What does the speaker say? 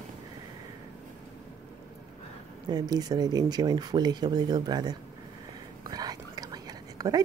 She's already enjoying fully her little brother. Аккуратненько, моя родная, аккуратненько.